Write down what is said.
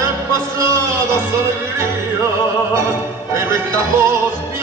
Pasadas alegrías, pero esta voz.